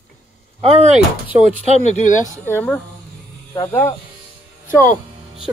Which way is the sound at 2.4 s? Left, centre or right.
Centre.